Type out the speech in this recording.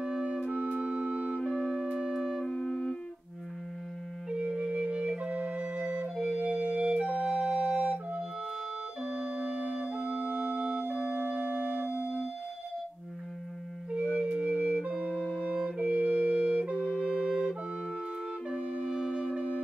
(no speech)